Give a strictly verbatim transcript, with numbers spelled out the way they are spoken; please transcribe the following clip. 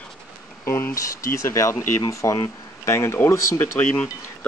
Und diese werden eben von Bang und Olufsen betrieben.